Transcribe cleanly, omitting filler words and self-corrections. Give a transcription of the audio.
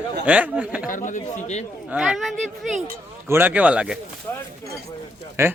હે? કર્મદીપસિંહ. ઘોડા કેવા લાગે? હે?